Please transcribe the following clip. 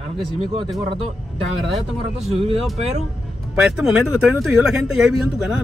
Claro que sí, mijo, tengo rato, la verdad ya tengo rato sin subir video, pero para este momento que estoy viendo este video, la gente ya hay video en tu canal.